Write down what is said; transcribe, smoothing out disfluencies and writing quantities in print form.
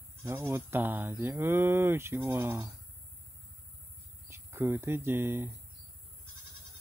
Lawv ua tas ces tsis ua los tsis khwv thiab ces.